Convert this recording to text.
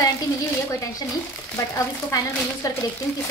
Warranty मिली हुई है, कोई टेंशन नहीं, बट अब इसको फाइनल में यूज़ करके देखती हूँ कि।